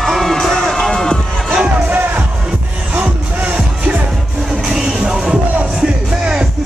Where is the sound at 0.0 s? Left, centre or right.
Centre.